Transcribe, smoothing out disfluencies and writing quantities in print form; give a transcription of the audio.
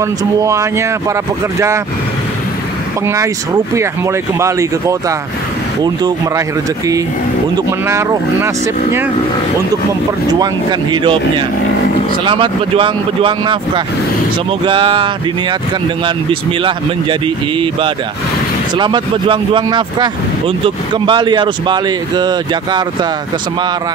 Semuanya para pekerja pengais rupiah mulai kembali ke kota untuk meraih rezeki, untuk menaruh nasibnya, untuk memperjuangkan hidupnya. Selamat pejuang-pejuang nafkah. Semoga diniatkan dengan bismillah menjadi ibadah. Selamat pejuang-juang nafkah untuk kembali harus balik ke Jakarta, ke Semarang.